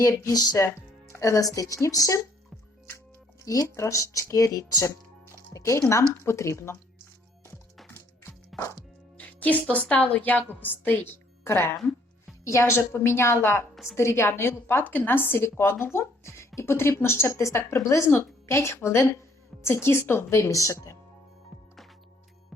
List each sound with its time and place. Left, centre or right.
0.0 s a woman's voice: left
7.9 s music: left
8.5 s music: centre
9.1 s a woman's voice: centre; by 20.9 s left